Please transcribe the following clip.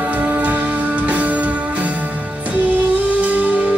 (no speech)